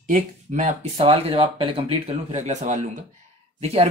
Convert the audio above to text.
एक मैं इस सवाल का जवाब पहले कंप्लीट कर लूँ, फिर अगला सवाल लूंगा। देखिए।